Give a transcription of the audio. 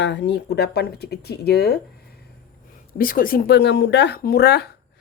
Ni kudapan kecil-kecil je. Biskut simple dengan mudah, murah.